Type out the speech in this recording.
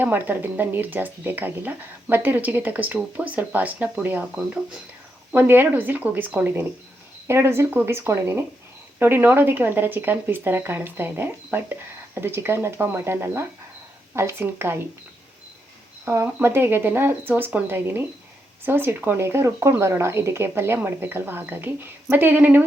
ಮಾಡ್ತಾರೋದ್ರಿಂದ ನೀರು ಜಾಸ್ತಿ ಬೇಕಾಗಿಲ್ಲ. ಮತ್ತು ರುಚಿಗೆ ತಕ್ಕಷ್ಟು ಉಪ್ಪು, ಸ್ವಲ್ಪ ಅರಿಶಿನ ಪುಡಿ ಹಾಕ್ಕೊಂಡು ಒಂದೆರಡು ವಿಸಿಲ್ ಕೂಗಿಸ್ಕೊಂಡಿದ್ದೀನಿ. 2 ವಿಸಿಲ್ ಕೂಗಿಸ್ಕೊಂಡಿದ್ದೀನಿ. ನೋಡಿ, ನೋಡೋದಕ್ಕೆ ಒಂಥರ ಚಿಕನ್ ಪೀಸ್ ಥರ ಕಾಣಿಸ್ತಾ ಇದೆ, ಬಟ್ ಅದು ಚಿಕನ್ ಅಥವಾ ಮಟನ್ ಅಲ್ಲ, ಹಲಸಿನಕಾಯಿ. ಮತ್ತು ಈಗ ಇದನ್ನು ಸೋಸ್ಕೊಳ್ತಾ ಇದ್ದೀನಿ. ಸೋಸಿಟ್ಕೊಂಡು ಈಗ ರುಬ್ಕೊಂಡು ಬರೋಣ. ಇದಕ್ಕೆ ಪಲ್ಯ ಮಾಡಬೇಕಲ್ವ, ಹಾಗಾಗಿ. ಮತ್ತು ಇದನ್ನು ನೀವು